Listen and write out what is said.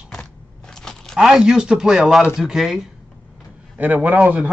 I used to play a lot of 2K, and then when I was in